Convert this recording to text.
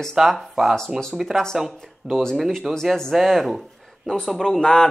Restar, faço uma subtração. 12 menos 12 é zero. Não sobrou nada.